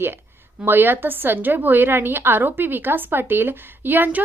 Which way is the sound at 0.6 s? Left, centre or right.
Right.